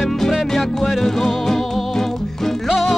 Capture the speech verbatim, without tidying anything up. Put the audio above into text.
Siempre me acuerdo. Lo